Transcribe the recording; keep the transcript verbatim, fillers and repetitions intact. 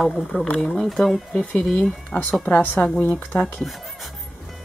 Algum problema, então preferi assoprar essa aguinha que tá aqui.